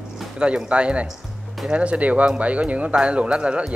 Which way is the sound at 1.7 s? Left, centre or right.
Right.